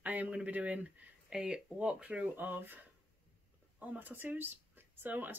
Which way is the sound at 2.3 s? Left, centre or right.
Right.